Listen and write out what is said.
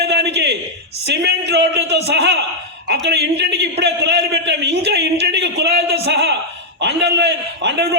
దానికి సిమెంట్ రోడ్లతో సహా అక్కడ ఇంటింటికి ఇప్పుడే కుళాయిలు పెట్టాము. ఇంకా ఇంటింటికి కుళాయిలతో సహా అండర్.